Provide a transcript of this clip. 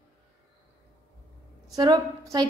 सर्व साहित्य.